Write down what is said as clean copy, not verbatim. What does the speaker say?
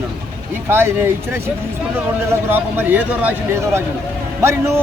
ఈ ఇచ్చిన షీట్ తీసుకుంటే 2 నెలలకు రాపమని ఏదో రాసిండు, ఏదో రాసిండు. మరి నువ్వు.